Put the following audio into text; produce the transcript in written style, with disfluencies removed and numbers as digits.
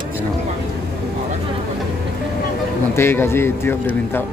Tengok. Nanti gaji YouTube dia minta.